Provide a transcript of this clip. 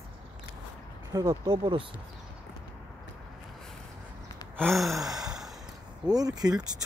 해가 떠버렸어. 아, 왜 이렇게 일찍.